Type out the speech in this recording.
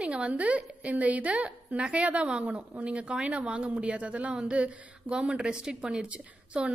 நீங்கள் வந்து இந்த இதை நகையாக தான் வாங்கணும், நீங்கள் காயினாக வாங்க முடியாது. அதெல்லாம் வந்து கவர்மெண்ட் ரெஸ்ட்ரிக்ட் பண்ணிருச்சு. ஸோ.